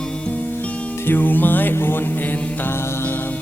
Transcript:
ทิวไม้โอนเอ็นตาม